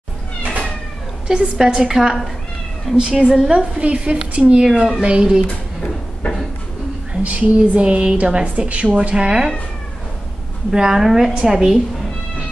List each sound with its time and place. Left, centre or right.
1.2 s a woman's voice: centre
4.6 s a woman's voice: centre
7.2 s a woman's voice: right
10.7 s a woman's voice: centre
11.1 s a woman's voice: centre